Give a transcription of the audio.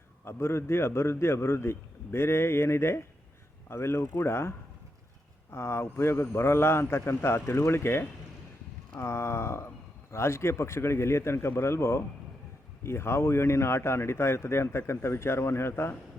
ಅಭಿವೃದ್ಧಿ, ಅಭಿವೃದ್ಧಿ, ಅಭಿವೃದ್ಧಿ, ಬೇರೆ ಏನಿದೆ ಅವೆಲ್ಲವೂ ಕೂಡ ಉಪಯೋಗಕ್ಕೆ ಬರೋಲ್ಲ ಅಂತಕ್ಕಂಥ ತಿಳುವಳಿಕೆ ರಾಜಕೀಯ ಪಕ್ಷಗಳಿಗೆ ಎಲ್ಲಿಯ ತನಕ ಬರಲ್ವೋ ಈ ಹಾವು ಏಣಿನ ಆಟ ನಡೀತಾ ಇರ್ತದೆ ಅಂತಕ್ಕಂಥ ವಿಚಾರವನ್ನು ಹೇಳ್ತಾ.